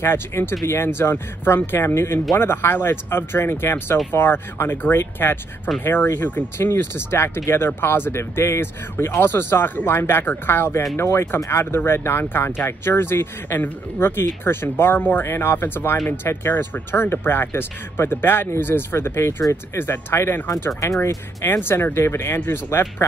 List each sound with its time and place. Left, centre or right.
0.0 s speech: left